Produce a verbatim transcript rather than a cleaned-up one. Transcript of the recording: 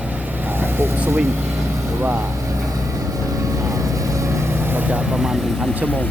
อ่าปุสวิงหรือว่า อ่า ก็จะประมาณ พัน ชั่วโมง